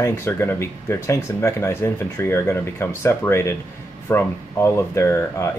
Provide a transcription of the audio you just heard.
Tanks are going to be, their tanks and mechanized infantry are going to become separated from all of their